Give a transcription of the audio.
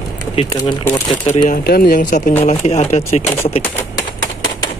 Hidangan keluarga ceria, dan yang satunya lagi ada chicken steak.